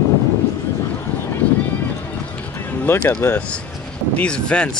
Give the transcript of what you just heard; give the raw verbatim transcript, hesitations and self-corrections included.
Look at this. These vents.